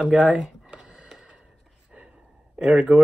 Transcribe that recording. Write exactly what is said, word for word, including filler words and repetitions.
Guy. Eric Gordon.